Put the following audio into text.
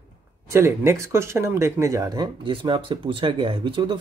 चलिए next question हम देखने जा रहे हैं, जिसमें आपसे पूछा गया है which of the